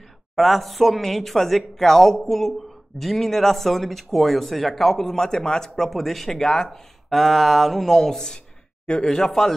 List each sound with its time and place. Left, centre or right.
0.4 s speech: centre
5.9 s speech: centre
9.3 s speech: centre